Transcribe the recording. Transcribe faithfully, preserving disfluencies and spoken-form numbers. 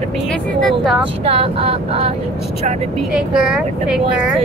This is the top. Finger, finger.